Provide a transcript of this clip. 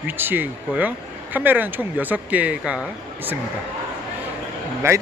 위치해 있고요. 카메라는 총 6개가 있습니다.